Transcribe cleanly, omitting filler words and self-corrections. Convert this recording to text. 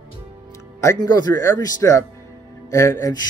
I can go through every step and